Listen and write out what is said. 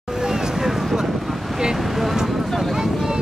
Que?